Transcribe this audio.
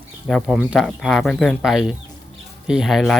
เดี๋ยวผมจะพาเพื่อนๆไป ที่ไฮไล